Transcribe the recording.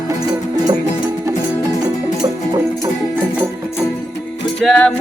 যেমন।